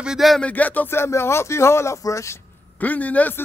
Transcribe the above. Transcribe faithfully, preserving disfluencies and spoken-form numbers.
Every day me get up, say me off the whole fresh. Cleanliness is